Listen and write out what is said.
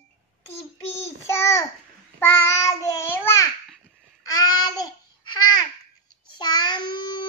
Itipi so bhagavā arahaṃ.